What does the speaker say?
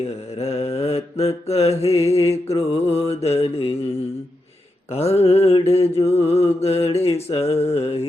રત્ન કહે ક્રોધને કાઢજો ગણેશાહી.